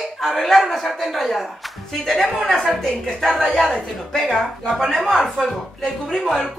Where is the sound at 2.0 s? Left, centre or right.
Centre.